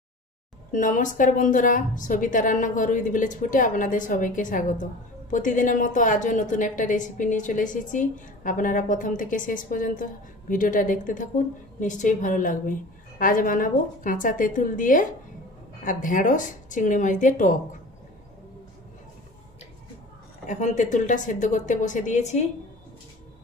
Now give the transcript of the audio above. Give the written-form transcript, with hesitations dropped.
নমস্কার বন্ধুরা, সবিতা রান্নাঘর উইথ ভিলেজ ফুডে আপনাদের সবাইকে স্বাগত। প্রতিদিনের মতো আজও নতুন একটা রেসিপি নিয়ে চলে এসেছি। আপনারা প্রথম থেকে শেষ পর্যন্ত ভিডিওটা দেখতে থাকুন, নিশ্চয়ই ভালো লাগবে। আজ বানাবো কাঁচা তেঁতুল দিয়ে আর ঢেঁড়স চিংড়ি মাছ দিয়ে টক। এখন তেঁতুলটা সেদ্ধ করতে বসে দিয়েছি।